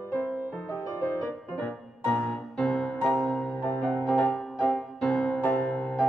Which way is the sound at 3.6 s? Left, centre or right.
Left.